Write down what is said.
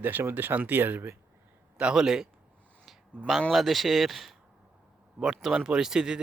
দেশের মধ্যে শান্তি আসবে। তাহলে বাংলাদেশের বর্তমান পরিস্থিতিতে।